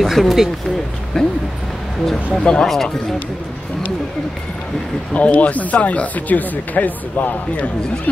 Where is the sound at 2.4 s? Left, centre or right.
Centre.